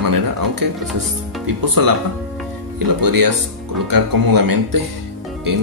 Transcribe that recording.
Manera, aunque pues es tipo solapa y lo podrías colocar cómodamente en